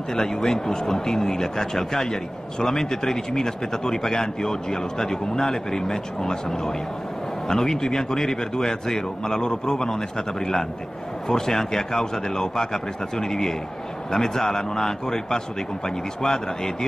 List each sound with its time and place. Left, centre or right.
0.1 s a man's voice: centre